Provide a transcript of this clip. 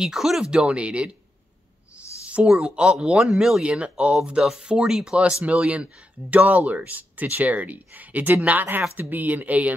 He could have donated for 1 million of the 40 plus million dollars to charity. It did not have to be an